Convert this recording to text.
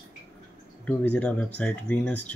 Do visit our website venus.